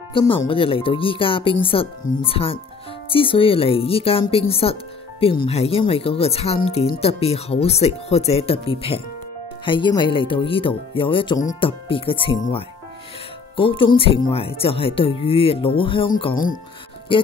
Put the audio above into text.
今日我哋嚟到依家冰室午餐，之所以嚟依間冰室，並唔係因為嗰個餐點特別好食或者特別平，係因為嚟到呢度有一種特別嘅情懷。嗰種情懷就係對於老香港一。